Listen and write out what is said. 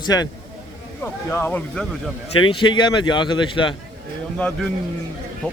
Sen. Yok ya, hava güzel hocam ya. Senin şey gelmedi ya arkadaşlar. Onlar dün.